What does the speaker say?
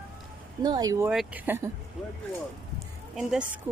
No, I work. Where do you work? In the school.